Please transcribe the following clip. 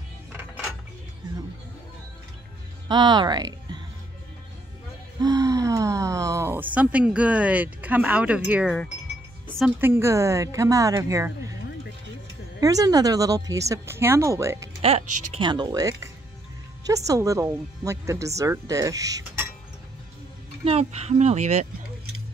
All right. Oh, something good come out of here. Something good come out of here. Here's another little piece of candlewick, etched candlewick. Just a little, like the dessert dish. Nope, I'm gonna leave it.